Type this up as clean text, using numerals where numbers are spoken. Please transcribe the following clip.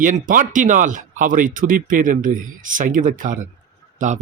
என் பாட்டினால் அவரை துதிப்பேன் என்று சங்கீதக்காரன்.